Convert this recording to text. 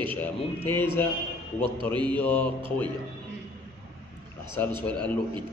شاشة ممتازة وبطارية قوية. راح سأله سؤال قال له it.